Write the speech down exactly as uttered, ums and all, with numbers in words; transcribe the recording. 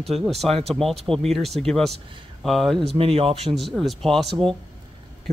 To assign it to multiple meters to give us uh, as many options as possible.